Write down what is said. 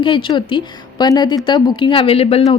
घ्यायची होती, पण तिथं बुकिंग अवेलेबल नव्हतं.